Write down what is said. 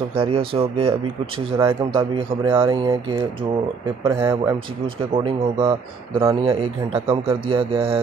सब खैरियत से होंगे। अभी कुछ ज़राए के मुताबिक ये ख़बरें आ रही हैं कि जो पेपर है वो MCQs के अकॉर्डिंग होगा, दौरानिया 1 घंटा कम कर दिया गया है।